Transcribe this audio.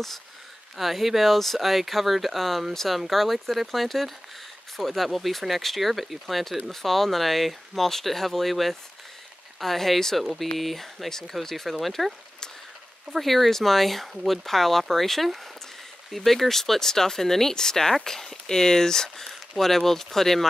Hay bales, I covered some garlic that I planted that will be for next year, but you planted it in the fall, and then I mulched it heavily with hay so it will be nice and cozy for the winter. Over here is my wood pile operation. The bigger split stuff in the neat stack is what I will put in my